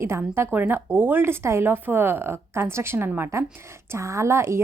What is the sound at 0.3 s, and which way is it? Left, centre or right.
A woman's voice, right.